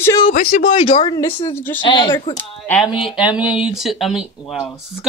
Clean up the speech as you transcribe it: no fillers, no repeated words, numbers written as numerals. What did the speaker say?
YouTube, it's your boy Jordan. This is just another quick. Add me on YouTube. I mean, wow.